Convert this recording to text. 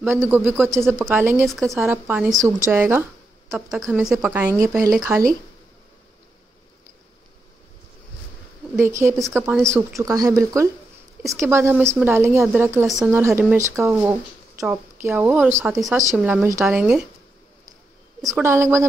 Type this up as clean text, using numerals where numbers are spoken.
बंद गोभी को अच्छे से पका लेंगे, इसका सारा पानी सूख जाएगा तब तक हम इसे पकाएंगे पहले खाली। देखिए अब इसका पानी सूख चुका है बिल्कुल। इसके बाद हम इसमें डालेंगे अदरक, लहसुन और हरी मिर्च का वो चॉप किया हुआ, और साथ ही साथ शिमला मिर्च डालेंगे। इसको डालने के बाद।